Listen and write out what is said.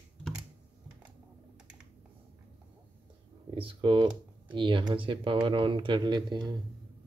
इसको यहाँ से पावर ऑन कर लेते हैं।